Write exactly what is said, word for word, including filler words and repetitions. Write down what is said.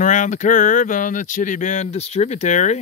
Around the curve on the Chitty Bend Distributary.